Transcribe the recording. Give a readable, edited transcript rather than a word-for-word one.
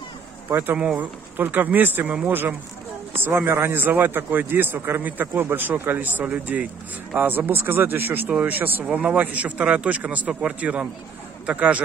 Поэтому только вместе мы можем с вами организовать такое действие, кормить такое большое количество людей. А забыл сказать еще, что сейчас в Волновахе еще вторая точка на 100 квартир, такая же.